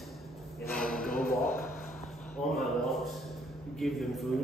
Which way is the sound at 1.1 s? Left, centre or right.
Left.